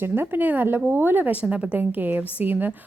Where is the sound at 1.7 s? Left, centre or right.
Right.